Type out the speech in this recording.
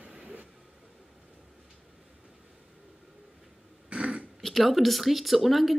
Ich glaube, das riecht so unangenehm.